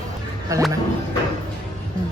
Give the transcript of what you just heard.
อะไรไหม